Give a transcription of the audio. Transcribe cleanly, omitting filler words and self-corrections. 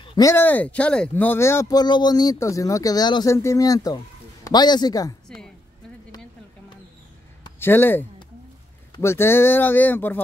Mire, ve, Chele, no vea por lo bonito, sino que vea los sentimientos. Vaya, Jessica. Sí, los sentimientos es lo que manda. Chele, voltee a ver bien, por favor.